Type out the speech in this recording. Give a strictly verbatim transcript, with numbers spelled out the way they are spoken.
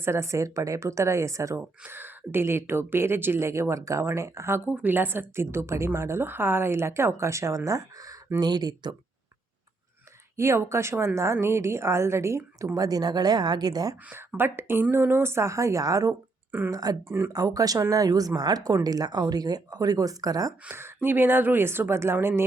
ಹೆಸರ ಸೇರ್ಪಡೆ, ಮೃತರ ಹೆಸರು ಡಿಲೀಟು, ಬೇರೆ ಜಿಲ್ಲೆಗೆ ವರ್ಗಾವಣೆ ಹಾಗೂ ವಿಳಾಸ ತಿದ್ದುಪಡಿ ಮಾಡಲು ಆಹಾರ ಇಲಾಖೆ ಅವಕಾಶವನ್ನು ನೀಡಿತ್ತು. ಈ ಅವಕಾಶವನ್ನು ನೀಡಿ ಆಲ್ರೆಡಿ ತುಂಬ ದಿನಗಳೇ ಆಗಿದೆ. ಬಟ್ ಇನ್ನೂ ಸಹ ಯಾರು ಅದು ಅವಕಾಶವನ್ನು ಯೂಸ್ ಮಾಡಿಕೊಂಡಿಲ್ಲ. ಅವರಿಗೆ ಅವರಿಗೋಸ್ಕರ ನೀವೇನಾದರೂ ಹೆಸರು ಬದಲಾವಣೆ.